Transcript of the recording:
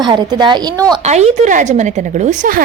ಭಾರತದ ಇನ್ನೂ 5 ರಾಜಮನೆತನಗಳು ಸಹ.